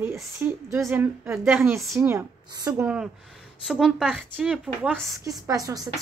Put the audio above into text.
Deuxième, dernier signe, seconde partie, pour voir ce qui se passe sur cette